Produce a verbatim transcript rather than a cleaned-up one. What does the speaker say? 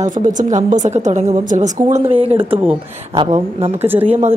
ആൽഫബറ്റ്സും നമ്പേഴ്സൊക്കെ തുടങ്ങുമ്പം ചിലപ്പോൾ സ്കൂളിൽ നിന്ന് വേഗം എടുത്തു പോകും. അപ്പം നമുക്ക് ചെറിയ മതിൽ.